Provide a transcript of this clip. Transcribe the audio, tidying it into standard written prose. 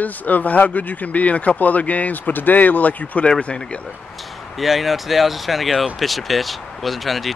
Of how good you can be in a couple other games, but today it looked like you put everything together. Yeah, you know, today I was just trying to go pitch to pitch. Wasn't trying to do